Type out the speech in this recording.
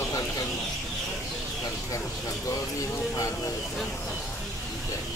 คันกรณีเฮาผ่านเลย